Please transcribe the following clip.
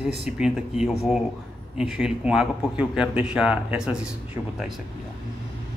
Recipiente aqui eu vou encher ele com água porque eu quero deixar essas... Deixa eu botar isso aqui, ó.